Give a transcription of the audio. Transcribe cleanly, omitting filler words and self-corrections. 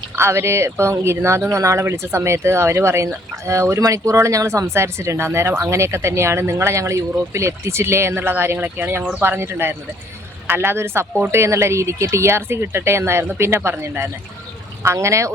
അവർ ഇപ്പം ഗിരിനാഥ് എന്ന് പറഞ്ഞ ആളെ വിളിച്ച സമയത്ത് അവർ പറയുന്ന ഒരു മണിക്കൂറോളം ഞങ്ങൾ സംസാരിച്ചിട്ടുണ്ട്. അന്നേരം അങ്ങനെയൊക്കെ തന്നെയാണ്, നിങ്ങളെ ഞങ്ങൾ യൂറോപ്പിൽ എത്തിച്ചില്ലേ എന്നുള്ള കാര്യങ്ങളൊക്കെയാണ് ഞങ്ങളോട് പറഞ്ഞിട്ടുണ്ടായിരുന്നത്. അല്ലാതെ ഒരു സപ്പോർട്ട് എന്നുള്ള രീതിക്ക് TRC കിട്ടട്ടെ എന്നായിരുന്നു പിന്നെ പറഞ്ഞിട്ടുണ്ടായിരുന്നത്. അങ്ങനെ.